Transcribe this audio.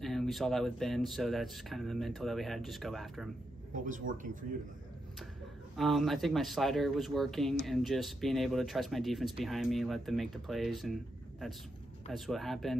And we saw that with Ben, so that's kind of the mental that we had, just go after him. What was working for you tonight? I think my slider was working and just being able to trust my defense behind me, let them make the plays, and that's what happened.